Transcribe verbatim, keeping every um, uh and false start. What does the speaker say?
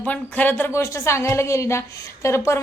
पण खरं तर गोष्ट सांगायला गेली ना तर पर.